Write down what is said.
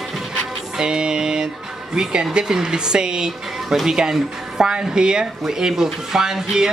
And we can definitely say what we can find here, we're able to find here.